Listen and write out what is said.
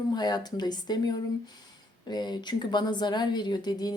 Hayatımda istemiyorum. Çünkü bana zarar veriyor dediğiniz.